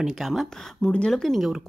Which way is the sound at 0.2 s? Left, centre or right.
Centre.